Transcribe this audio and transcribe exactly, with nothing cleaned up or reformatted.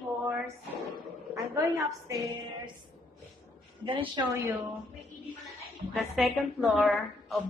Floors. I'm going upstairs. I'm gonna show you the second floor of